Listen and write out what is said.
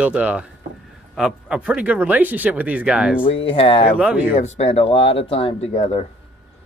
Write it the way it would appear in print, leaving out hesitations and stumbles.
Built a pretty good relationship with these guys. We have. They love you. Have spent a lot of time together.